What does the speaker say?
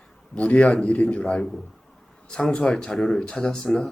무리한 일인 줄 알고 상소할 자료를 찾았으나.